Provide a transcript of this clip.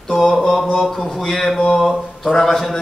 또 뭐 그 후에 뭐 돌아가셨는.